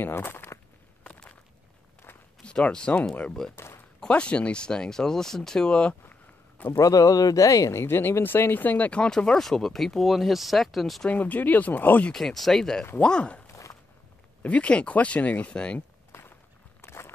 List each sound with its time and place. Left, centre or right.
0.0 s speech: left
1.0 s a sound: left
2.4 s speech: centre
3.5 s a sound: left
4.1 s speech: centre
6.8 s speech: left
7.7 s speech: left
9.0 s speech: centre
11.1 s speech: left
12.1 s speech: centre
14.4 s speech: left
16.1 s walk: left